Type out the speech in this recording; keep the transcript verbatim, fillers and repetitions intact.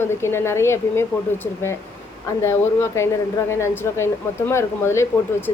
வந்து கிண்ணம் நிறைய எப்பயுமே போட்டு வச்சுருப்பேன். அந்த ஒரு ரூபா காயின், ரெண்டு ரூபா காயின், அஞ்சு ரூபா காயின் மொத்தமாக இருக்கும் முதலே போட்டு வச்சு.